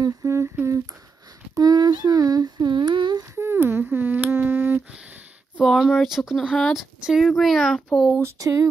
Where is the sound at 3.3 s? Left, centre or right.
Right.